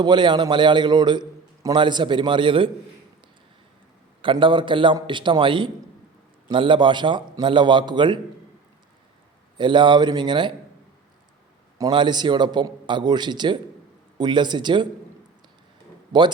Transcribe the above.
പോലെയാണ് മലയാളികളോട് മൊണാലിസ പെരുമാറിയത്. കണ്ടവർക്കെല്ലാം ഇഷ്ടമായി. നല്ല ഭാഷ, നല്ല വാക്കുകൾ. എല്ലാവരും ഇങ്ങനെ മൊണാലിസയോടൊപ്പം ആഘോഷിച്ച് ഉല്ലസിച്ച്. ബോച്ചെ.